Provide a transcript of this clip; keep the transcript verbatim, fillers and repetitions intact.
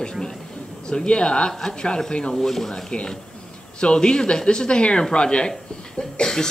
Me. So yeah, I, I try to paint on wood when I can. So these are the, this is the Heron Project. This